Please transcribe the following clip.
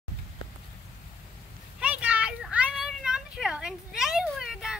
Hey guys, I'm Odin on the Trail, and today we're going